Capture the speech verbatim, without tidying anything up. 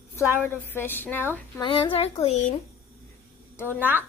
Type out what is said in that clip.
Flour the fish now. My hands are clean. Do not.